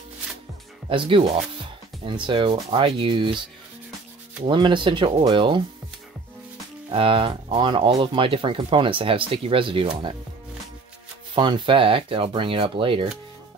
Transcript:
as GooOff. And so I use lemon essential oil on all of my different components that have sticky residue on it. Fun fact, and I'll bring it up later,